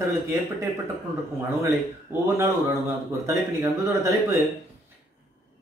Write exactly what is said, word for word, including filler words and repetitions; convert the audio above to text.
ஏற்பட்டு ஏற்பட்டுக் கொண்டிருக்கும் அனுபவங்களை ஒவ்வொரு நாளும் ஒரு அனுபவம். அதுக்கு ஒரு தலைப்பு. நீங்கள் அனுபவத்தோட தலைப்பு.